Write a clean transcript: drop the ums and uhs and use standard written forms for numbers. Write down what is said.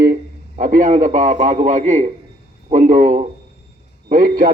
ಅಭಿಯಾನದ ಭಾಗವಾಗಿ ಒಂದು ಬೈಕ್ ಜಾಥಾ.